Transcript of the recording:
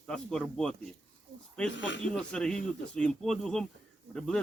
Та скорботи. Спи спокійно, Сергію, ти своїм подвигом приблизив.